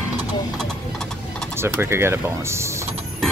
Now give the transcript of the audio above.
So if we could get a bonus.